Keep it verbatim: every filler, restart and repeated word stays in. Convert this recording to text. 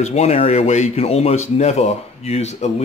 There's one area where you can almost never use a